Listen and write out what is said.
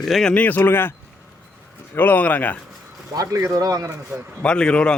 ஏங்க நீங்கள் சொல்லுங்கள், எவ்வளோ வாங்குறாங்க? பாட்டிலுக்கு 20 ரூபா வாங்குறாங்க சார். பாட்டிலுக்கு 20 ரூபா.